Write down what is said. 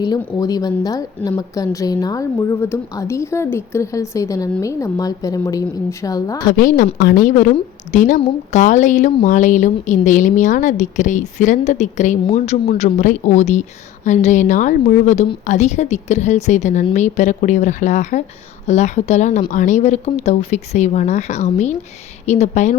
ஓதி வந்தால் நமக்கு அன்றைய நாள் முழுவதும் அதிக திக்ருகள் செய்த நன்மை நம்மால் பெற முடியும் இன்ஷா அல்லாஹ். ஆகவே நம் அனைவரும் தினமும் காலையிலும் மாலையிலும் இந்த எளிமையான திக்ரை, சிறந்த திக்ரை மூன்று மூன்று முறை ஓதி அன்றைய நாள் முழுவதும் அதிக திக்ர்கள் செய்த நன்மை பெறக்கூடியவர்களாக அல்லாஹு தஆலா நம் அனைவருக்கும் தௌஃபிக் செய்வானாக. ஆமீன். இந்த பயன்.